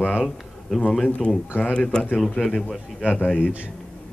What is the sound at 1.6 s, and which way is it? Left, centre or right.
Speech, left.